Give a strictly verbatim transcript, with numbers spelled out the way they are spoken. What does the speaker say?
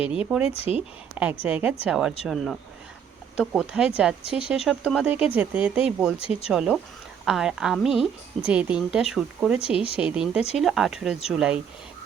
বেরিয়ে পড়েছি এক জায়গায় যাওয়ার জন্য। তো কোথায় যাচ্ছি সেসব তোমাদেরকে যেতে যেতেই বলছি, চলো। আর আমি যে দিনটা শ্যুট করেছি সেই দিনটা ছিল আঠেরো জুলাই।